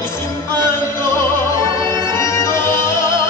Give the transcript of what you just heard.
Invento.